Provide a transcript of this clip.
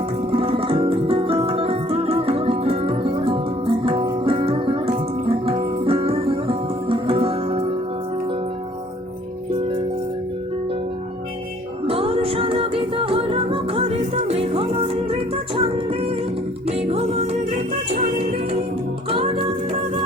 বর্ষণ গীত হল মুখরিত মেঘমন্দ্রিত ছন্দে, মেঘমন্দ্রিত ছন্দে, কদম্ব।